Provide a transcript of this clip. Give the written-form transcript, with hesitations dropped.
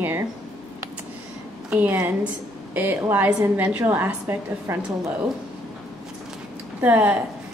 Here, and it lies in ventral aspect of frontal lobe. The